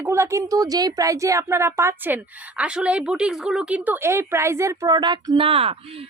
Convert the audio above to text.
এগুলা কিন্তু যেই প্রাইজে আপনারা পাচ্ছেন, আসলে এই বুটিক্সগুলো কিন্তু এই প্রাইজের প্রোডাক্ট না।